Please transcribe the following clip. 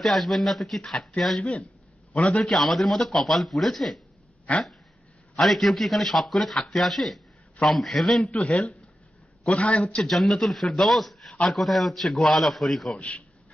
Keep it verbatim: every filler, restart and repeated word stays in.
আসবেন না তো কি থাকতে আসবেন? ওনাদের কি আমাদের মতো কপাল পুড়েছে? হ্যাঁ, আরে কেউ কি এখানে শখ করে থাকতে আসে? From haven to hell. কোথায় হচ্ছে জান্নাতুল ফেরদৌস আর কোথায় হচ্ছে গোয়ালা ফরি ঘোষ।